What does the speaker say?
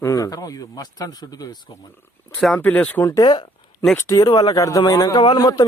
ఎకరం ఇది must and షుడ్గా వేసుకోమని. శాంపిల్ వేసుకుంటే నెక్స్ట్ ఇయర్ వాళ్ళకి అర్థమైనాక వాళ్ళు మొత్తం.